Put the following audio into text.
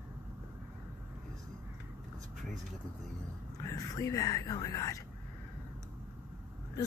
It's a crazy looking thing, huh? What a flea bag. Oh my god.